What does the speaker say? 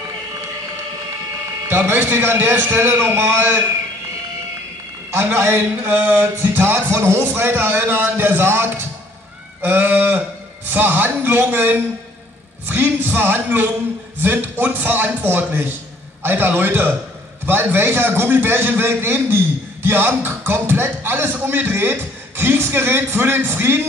Da möchte ich an der Stelle nochmal an ein Zitat von Hofreiter erinnern, der sagt, Verhandlungen, Friedensverhandlungen sind unverantwortlich. Alter Leute, in welcher Gummibärchenwelt leben die? Die haben komplett alles umgedreht, Kriegsgerät für den Frieden.